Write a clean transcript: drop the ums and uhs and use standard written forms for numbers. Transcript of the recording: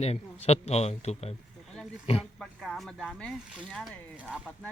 M. So, oh, 2.5. Walang discount pagka madami. Kunyari, apat na.